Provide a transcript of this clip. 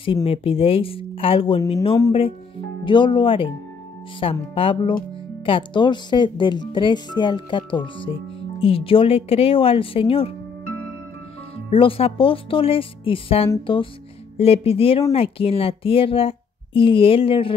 Si me pidéis algo en mi nombre, yo lo haré. San Pablo 14 del 13 al 14. Y yo le creo al Señor. Los apóstoles y santos le pidieron aquí en la tierra y Él les